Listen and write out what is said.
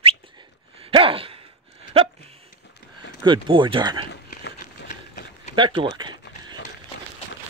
Ah! Up. Good boy, Darwin. Back to work.